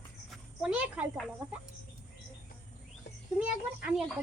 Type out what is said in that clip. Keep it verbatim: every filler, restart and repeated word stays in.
অনেক হালকা লাগাটা। তুমি একবার, আমি একবার।